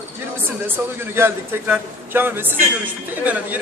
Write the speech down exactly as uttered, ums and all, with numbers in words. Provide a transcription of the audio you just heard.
yirmisinde Salı günü geldik tekrar. Kamil Bey, sizle görüştük değil mi herhalde?